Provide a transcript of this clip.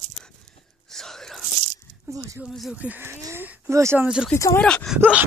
Sakra. Vyletěla mi z ruky. Vyletěla mi z ruky kamera.